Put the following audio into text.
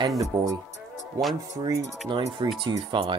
Enderboy 139325.